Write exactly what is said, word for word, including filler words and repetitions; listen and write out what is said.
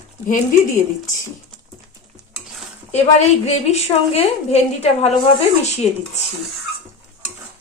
ভেন্ডি দিয়ে দিচ্ছি। এবার এই গ্রেভির সঙ্গে ভেন্ডিটা ভালোভাবে মিশিয়ে দিচ্ছি।